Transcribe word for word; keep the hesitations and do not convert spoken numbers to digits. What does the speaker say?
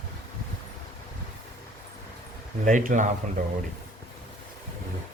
லைட்லாம் ஆஃப் பண்ணிட்டோம் ஓடி.